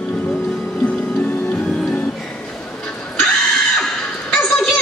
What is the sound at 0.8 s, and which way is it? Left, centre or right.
Music, left.